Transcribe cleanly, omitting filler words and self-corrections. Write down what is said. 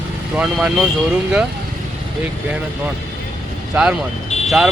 ત્રણ માળનો શોરૂમ છે. એક, બે ને ત્રણ, ચાર માળનો, ચાર.